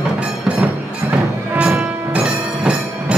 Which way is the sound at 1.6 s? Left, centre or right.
Centre.